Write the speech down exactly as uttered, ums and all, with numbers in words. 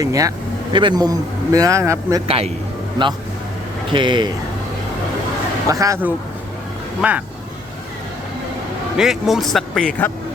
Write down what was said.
อย่างเงี้ย นี่เป็นมุมเนื้อครับ เนื้อไก่เนาะ โอเค ราคาถูก มาก นี่มุมสัตว์ปีกครับ